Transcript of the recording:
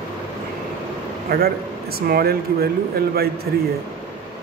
अगर small L की value L/3 है।